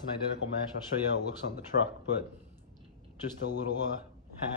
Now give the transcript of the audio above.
An identical match. I'll show you how it looks on the truck, but just a little hack.